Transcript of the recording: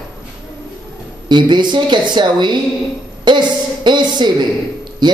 IBC كتساوي SICB.